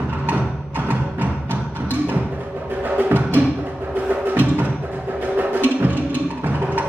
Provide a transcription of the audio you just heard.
(no speech)